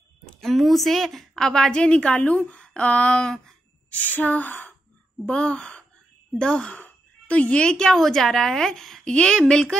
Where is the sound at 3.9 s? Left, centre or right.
Left.